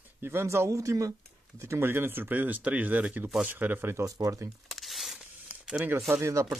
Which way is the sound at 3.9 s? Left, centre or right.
Right.